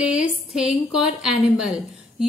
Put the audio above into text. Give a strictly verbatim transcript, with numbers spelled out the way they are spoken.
Place, thing or animal.